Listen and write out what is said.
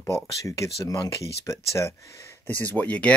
Box, who gives them monkeys, but this is what you get.